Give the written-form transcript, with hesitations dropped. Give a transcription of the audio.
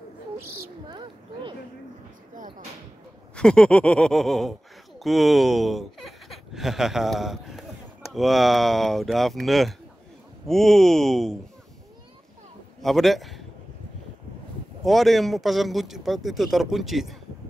Cool. Wow, Daphne. Wow. Apa, Dek? Oh, ada yang mau pasang kunci, itu taruh kunci.